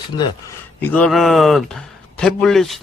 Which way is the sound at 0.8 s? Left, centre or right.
Centre.